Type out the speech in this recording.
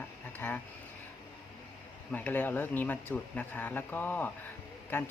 นะคะ ใหม่ก็เลยเอาฤกษ์นี้มาจุดนะคะ แล้วก็ การ